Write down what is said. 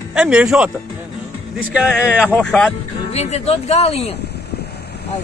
É mesmo, Jota? Diz que é arrochado. Vendedor de galinha.